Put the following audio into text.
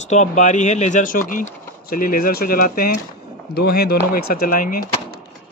तो अब बारी है लेज़र शो की। चलिए लेज़र शो चलाते हैं। दो हैं, दोनों को एक साथ चलाएंगे।